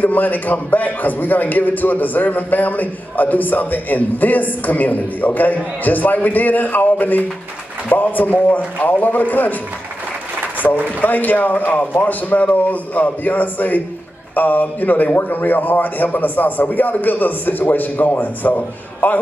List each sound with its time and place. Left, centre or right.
0.0 s a man's voice: left
10.6 s speech: left
11.0 s a man's voice: left